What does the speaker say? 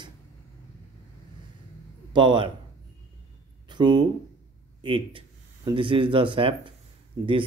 power through it. And this is the shaft. This